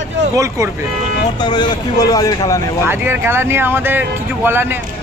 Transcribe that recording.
গোল করবে। কি বলবো আজকের খেলা নিয়ে? আজকের খেলা নিয়ে আমাদের কিছু বলার নেই।